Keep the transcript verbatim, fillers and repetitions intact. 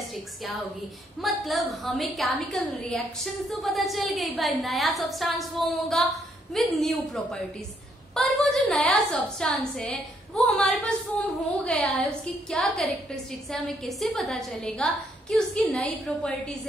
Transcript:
क्या होगी? मतलब हमें केमिकल रिएक्शन तो पता चल गई भाई, नया सब्सटेंस फॉर्म होगा with new properties, पर वो जो नया सब्सटेंस है वो हमारे पास फॉर्म हो गया है, उसकी क्या कैरेक्टरिस्टिक्स है, हमें कैसे पता चलेगा कि उसकी नई प्रॉपर्टीज।